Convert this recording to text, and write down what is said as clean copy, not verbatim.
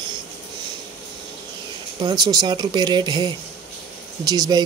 560 रुपये रेट है। जिस भाई।